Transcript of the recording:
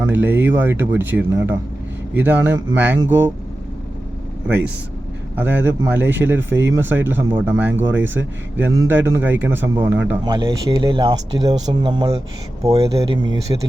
ആണ് ലൈവായിട്ട് പൊരിച്ചിരുന്നത് കേട്ടോ. ഇതാണ് മാംഗോ റൈസ്. അതായത് മലേഷ്യയിലെ ഒരു ഫേമസ് ആയിട്ടുള്ള സംഭവം കേട്ടോ മാംഗോ റൈസ്. ഇതെന്തായിട്ടൊന്ന് കഴിക്കേണ്ട സംഭവമാണ് കേട്ടോ. മലേഷ്യയിലെ ലാസ്റ്റ് ദിവസം നമ്മൾ പോയത് ഒരു മ്യൂസിയത്തിൽ.